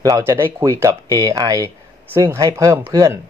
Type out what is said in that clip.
เราจะได้คุยกับ AI ซึ่งให้เพิ่มเพื่อน